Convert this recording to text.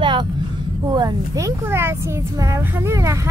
Wel hoe een winkel eruit ziet, maar we gaan nu naar